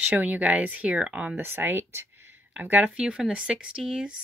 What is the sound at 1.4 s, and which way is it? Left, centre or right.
Speech, right.